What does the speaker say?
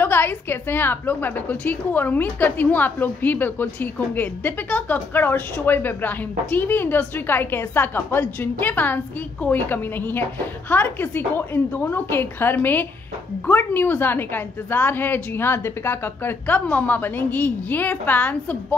Hello guys, कैसे हैं आप लोग? मैं बिल्कुल ठीक हूँ और उम्मीद करती हूँ आप लोग भी बिल्कुल ठीक होंगे। दीपिका कक्कड़ और शोएब इब्राहिम टीवी इंडस्ट्री का एक ऐसा कपल जिनके फैंस की कोई कमी नहीं है। हर किसी को इन दोनों के घर में गुड न्यूज आने का इंतजार है। जी हाँ, दीपिका कक्कड़ कब मम्मा बनेंगी, ये फैंस।